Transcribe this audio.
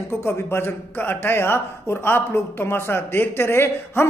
का विभाजन हटाया और आप लोग तमाशा देखते रहे। हम।